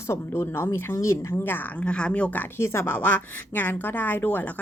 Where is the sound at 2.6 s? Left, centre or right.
Left.